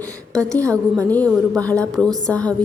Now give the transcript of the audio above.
ಪತಿ ಹಾಗೂ ಮನೆಯವರು ಬಹಳ ಪ್ರೋತ್ಸಾಹವಿತ್ತು.